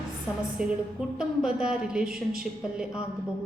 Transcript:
ಸಮಸ್ಯೆಗಳು ಕುಟುಂಬದ ರಿಲೇಷನ್ಶಿಪ್ಪಲ್ಲಿ ಆಗಬಹುದು.